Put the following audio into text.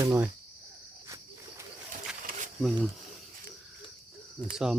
จักหน่อย มึง ซ้อม